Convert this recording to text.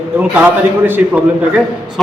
এবং তাড়াতাড়ি করে সেই প্রবলেমটাকে।